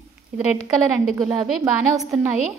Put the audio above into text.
ఇది red colour అండి గులాబీ, బాగానే వస్తున్నాయి.